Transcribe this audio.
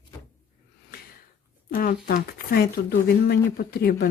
Так, цей to-do, він мені потрібен.